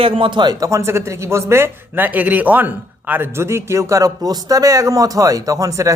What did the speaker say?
একমত হয়, তখন সেক্ষেত্রে কি বসবে না এগ্রি অন। আর যদি কেউ কারো প্রস্তাবে একমত হয়, তখন সেটা